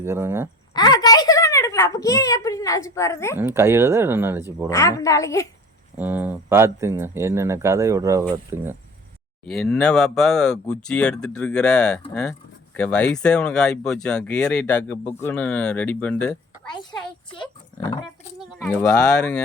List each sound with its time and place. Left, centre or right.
0.0 s speech: centre
0.7 s a woman's voice: centre
3.3 s speech: centre
4.7 s a woman's voice: centre
6.0 s speech: centre
17.3 s speech: centre
18.3 s speech: centre